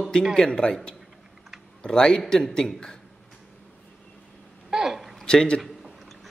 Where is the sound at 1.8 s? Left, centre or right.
Centre.